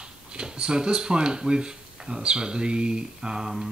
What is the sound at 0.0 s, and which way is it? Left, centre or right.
Speech, right.